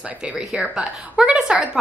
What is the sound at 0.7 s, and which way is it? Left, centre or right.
Speech, centre.